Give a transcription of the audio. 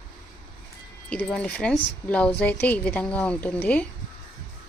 ఇదిగోండి friends, blouse అయితే ఈ విధంగా ఉంటుంది.